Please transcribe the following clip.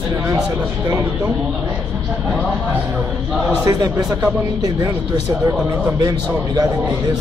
Treinando, se adaptando. Então, vocês da imprensa acabam não entendendo, o torcedor também não são obrigados a entender.